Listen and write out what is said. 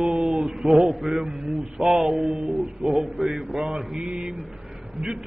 صحف موسیٰ و صحف ابراہیم،